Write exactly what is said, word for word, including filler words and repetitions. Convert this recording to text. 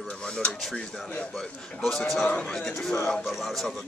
I know there are trees down there, but most of the time I get the foul, but a lot of times I